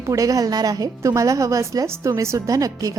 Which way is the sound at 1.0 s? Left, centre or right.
Right.